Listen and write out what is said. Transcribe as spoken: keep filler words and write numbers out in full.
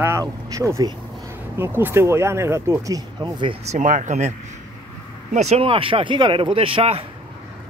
Deixa eu ver. Não custa eu olhar, né? Já tô aqui. Vamos ver se marca mesmo. Mas se eu não achar aqui, galera, eu vou deixar.